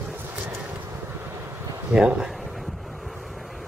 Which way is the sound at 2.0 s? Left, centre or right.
Centre.